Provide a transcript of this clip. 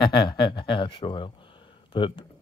Hash oil. But